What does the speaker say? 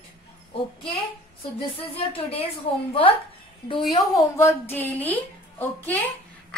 Okay, so this is your today's homework. Do your homework daily. Okay.